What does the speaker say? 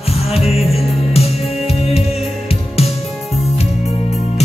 하늘.